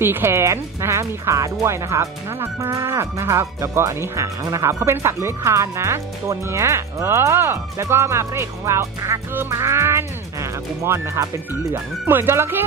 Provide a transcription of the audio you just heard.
สี่แขนนะฮะมีขาด้วยนะครับน่ารักมากนะครับแล้วก็อันนี้หางนะครับเขาเป็นสัตว์เลื้อยคลานนะตัวเนี้ย แล้วก็มาพระเอกของเราอากูมันอากูมอนนะครับเป็นสีเหลืองเหมือนจระเข้